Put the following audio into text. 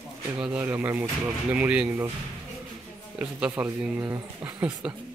Evadarea maimuțelor, lemurienilor. Deci sunt afară din asta.